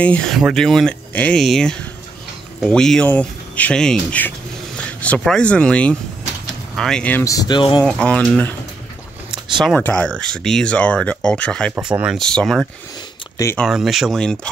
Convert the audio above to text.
We're doing a wheel change. Surprisingly, I am still on summer tires. These are the ultra high performance summer. They are Michelin.